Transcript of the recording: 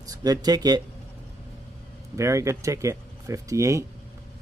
It's a good ticket. Very good ticket. 58.